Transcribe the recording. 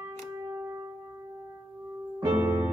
(no speech)